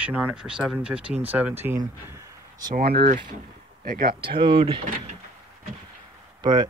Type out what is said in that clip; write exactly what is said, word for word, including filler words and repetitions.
On it for seven fifteen seventeen. So I wonder if it got towed, but.